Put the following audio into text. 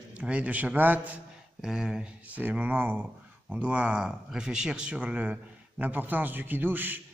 Veille de Shabbat, c'est le moment où on doit réfléchir sur l'importance du Kiddush.